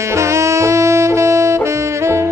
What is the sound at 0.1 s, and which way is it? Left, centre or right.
Saxophone, right.